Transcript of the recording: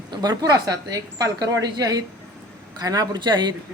भरपूर असतात. एक पालकरवाडीची आहेत, खानापूरचे आहेत.